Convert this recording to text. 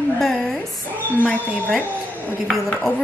Burrs, my favorite. I'll give you a little